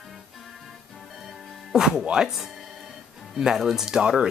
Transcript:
What? Madeline's daughter